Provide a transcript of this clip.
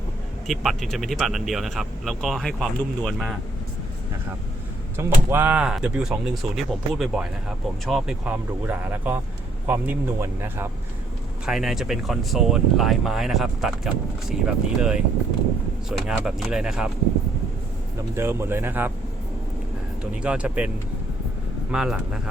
ที่ปัดจึงจะเป็นที่ปัดอันเดียวนะครับ แล้วก็ให้ความนุ่มนวลมาก นะครับ ต้องบอกว่า W210 ที่ผมพูดบ่อยๆนะครับ ผมชอบในความหรูหราแล้วก็ความนิ่มนวลนะครับ ภายในจะเป็นคอนโซลลายไม้นะครับ ตัดกับสีแบบนี้เลย สวยงามแบบนี้เลยนะครับ เดิมๆหมดเลยนะครับ ตัวนี้ก็จะเป็น ม่านหลังนะครับ